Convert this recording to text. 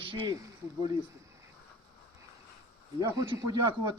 Футболісти. Я хочу подякувати.